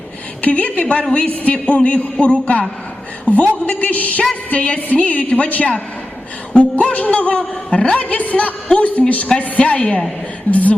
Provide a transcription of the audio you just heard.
Квіти барвисті у них у руках, вогники щастя ясніють в очах. У кожного радісна усмішка сяє.